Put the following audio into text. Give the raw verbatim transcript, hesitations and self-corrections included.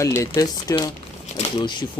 Latest जो chiffon.